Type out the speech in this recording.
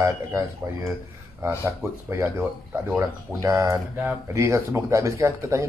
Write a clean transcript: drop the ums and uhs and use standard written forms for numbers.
Kan, supaya takut supaya tak ada orang kepunan. Jadi sebelum kita habiskan, kita tanya.